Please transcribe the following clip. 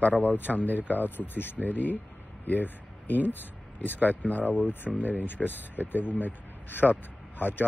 Կառավարության ներկայացուցիչների եւ ինձ, իսկ այդ հնարավորությունները, ինչպես հետևում եք, շատ հաճախ։